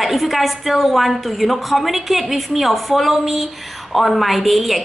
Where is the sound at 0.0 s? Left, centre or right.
Centre.